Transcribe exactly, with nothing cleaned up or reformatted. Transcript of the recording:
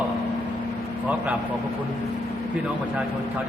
ขอกราบขอบพระคุณพี่น้องประชาชนชาว